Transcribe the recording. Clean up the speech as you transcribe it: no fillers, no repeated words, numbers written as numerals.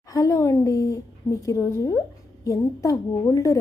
hello అండి, మీకు ఈరోజు ఎంత ఓల్డ్